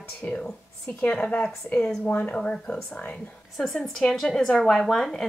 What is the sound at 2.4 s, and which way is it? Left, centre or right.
Speech, left.